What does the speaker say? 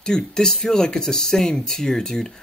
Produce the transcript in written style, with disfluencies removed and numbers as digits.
Dude, this feels like it's the same tier, dude.